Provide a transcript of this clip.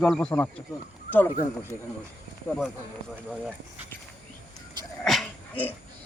গল্প শোনাচ্ছ। চলো এখানে বসে, এখানে বসে।